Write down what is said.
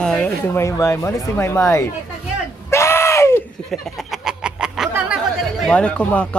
Si Maymay, mana si Maymay? Butang na ko diri. Mana ko mga.